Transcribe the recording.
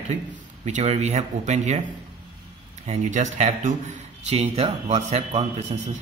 Whichever we have opened here, and you just have to change the WhatsApp conversation.